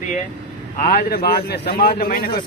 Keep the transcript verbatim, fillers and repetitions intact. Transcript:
है। आज रे बाद में समाज रे महीने कोई।